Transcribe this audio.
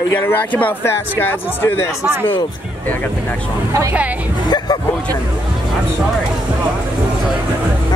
We gotta rack him out fast, guys. Let's do this. Let's move. Yeah, I got the next one. Okay. I'm sorry.